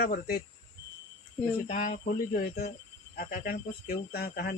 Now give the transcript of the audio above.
બરાબર તે પછી ત્યાં ખોલી જોઈએ તો આ કાકાને પૂછ કેવું ત્યાં કહાની.